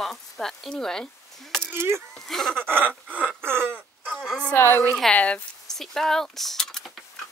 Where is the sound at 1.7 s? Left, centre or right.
Right.